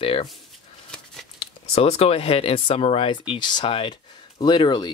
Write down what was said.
there. So let's go ahead and summarize each side literally.